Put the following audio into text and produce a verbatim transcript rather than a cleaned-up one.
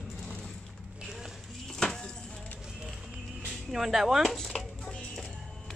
You want that one?